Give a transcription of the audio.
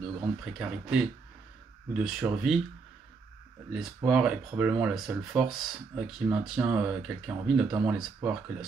De grande précarité ou de survie, l'espoir est probablement la seule force qui maintient quelqu'un en vie, notamment l'espoir que la